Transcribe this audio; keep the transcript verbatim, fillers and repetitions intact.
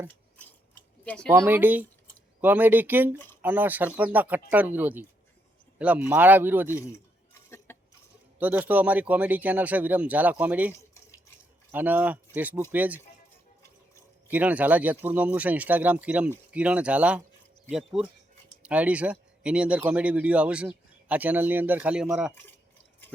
Comedy comedy king અને સરપંચના કટ્ટર વિરોધી, એટલે મારા વિરોધી છે. તો દોસ્તો, અમારી કોમેડી ચેનલ છે વિરમ ઝાલા કોમેડી અને ફેસબુક પેજ કિરણ ઝાલા જેતપુર નામનું છે. ઇન્સ્ટાગ્રામ કિરણ કિરણ ઝાલા જેતપુર આઈડી છે, એની અંદર કોમેડી વિડીયો આવે છે. આ ચેનલની અંદર ખાલી અમારા.